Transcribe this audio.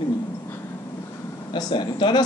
Mim. É sério. Então, olha.